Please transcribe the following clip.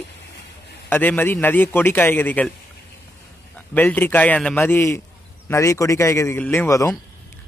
அதே மாதிரி நிறைய கொடி காய்கறிகள், வெள்ளரிக்காய் அந்த மாதிரி நிறைய கொடி காய்கறிகள்லையும் வரும்.